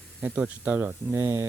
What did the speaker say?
Nej tuaj tsis tau zaum nej.